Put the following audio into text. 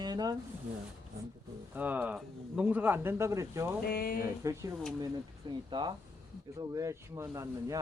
농사가 안 된다 그랬죠? 네. 예, 결실을 보면은 특성이 있다. 그래서 왜 심어놨느냐?